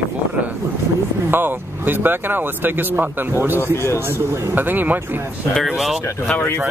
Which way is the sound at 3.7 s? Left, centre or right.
Left.